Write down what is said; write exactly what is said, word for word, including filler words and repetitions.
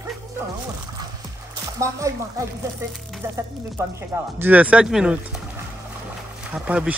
Não, mano. Marca aí, marca aí, dezessete, dezessete minutos pra me chegar lá. dezessete minutos. Rapaz, o bicho.